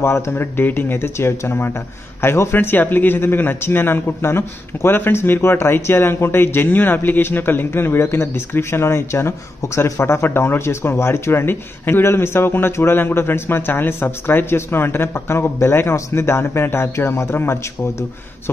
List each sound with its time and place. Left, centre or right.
0.0 s speech: left